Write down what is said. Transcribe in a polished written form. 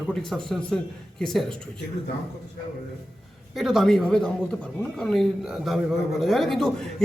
Narcotic সাবস্টেন্সের কেসে arrest হয়েছে। এটা তো আমি এভাবে দাম বলতে পারবো না, কারণ এই দাম এভাবে বলা যায় না, কিন্তু।